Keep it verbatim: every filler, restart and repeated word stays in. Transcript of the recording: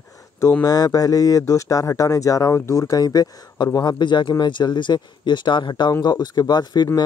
तो मैं पहले ये दो स्टार हटाने जा रहा हूँ दूर कहीं पे, और वहाँ पे जाके मैं जल्दी से ये स्टार हटाऊँगा। उसके बाद फिर मैं।